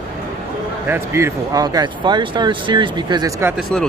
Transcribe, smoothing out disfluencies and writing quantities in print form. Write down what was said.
That's beautiful. Oh, guys, Firestarter series, because it's got this little